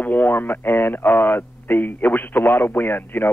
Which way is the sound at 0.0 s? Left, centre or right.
Left.